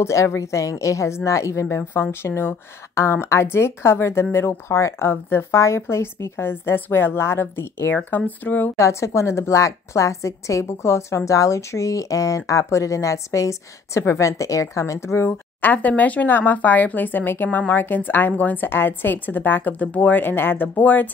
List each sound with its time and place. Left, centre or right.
0.0 s a woman's voice: left
8.7 s a woman's voice: left
15.6 s a woman's voice: left